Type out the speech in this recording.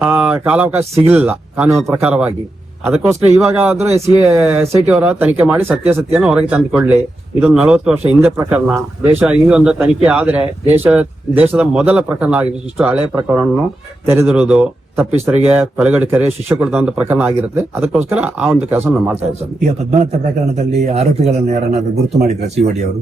ಕಾಲಾವಕಾಶ ಸಿಗಲಿಲ್ಲ ಕಾನೂನು ಪ್ರಕಾರವಾಗಿ. ಅದಕ್ಕೋಸ್ಕರ ಇವಾಗ ಆದ್ರೂ SIT ಅವರ ತನಿಖೆ ಮಾಡಿ ಸತ್ಯಸತ್ಯನ ಹೊರಗೆ ತಂದುಕೊಳ್ಳಿ. ಇದೊಂದು 40 ವರ್ಷ ಹಿಂದೆ ಪ್ರಕರಣ. ದೇಶ ಈ ಒಂದು ತನಿಖೆ ಆದ್ರೆ ದೇಶದ ಮೊದಲ ಪ್ರಕರಣ ಆಗಿದೆ. ಇಷ್ಟು ಹಳೆ ಪ್ರಕರಣವನ್ನು ತೆರೆದಿರುವುದು ತಪ್ಪಿಸ್ತರಿಗೆ, ಕೊಲೆಗಡುಕರಿಗೆ ಶಿಕ್ಷೆ ಕೊಡುವಂತ ಪ್ರಕರಣ ಆಗಿರುತ್ತೆ. ಅದಕ್ಕೋಸ್ಕರ ಆ ಒಂದು ಕೆಲಸ ಮಾಡ್ತಾ ಇದ್ದಾರೆ. ಈಗ ಪದ್ಮಲತಾ ಪ್ರಕರಣದಲ್ಲಿ ಆರೋಪಿಗಳನ್ನು ಯಾರನ್ನಾದ್ರೂ ಗುರುತು ಮಾಡಿದ್ರ ಸಿಒಡಿ ಅವರು?